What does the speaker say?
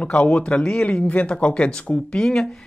Com a outra ali, ele inventa qualquer desculpinha.